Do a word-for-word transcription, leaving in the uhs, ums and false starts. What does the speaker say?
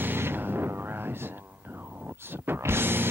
The horizon holds surprise.